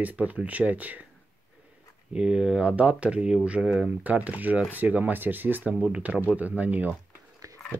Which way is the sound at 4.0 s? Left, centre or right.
Right.